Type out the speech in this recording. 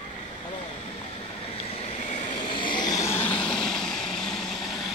(no speech)